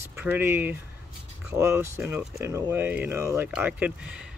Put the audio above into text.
It's pretty close in a way, you know, like I could.